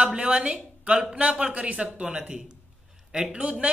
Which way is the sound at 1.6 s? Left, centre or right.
Right.